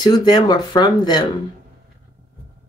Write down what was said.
To them or from them.